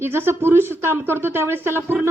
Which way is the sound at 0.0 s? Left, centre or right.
Right.